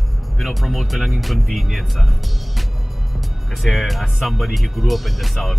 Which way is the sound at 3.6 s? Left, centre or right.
Centre.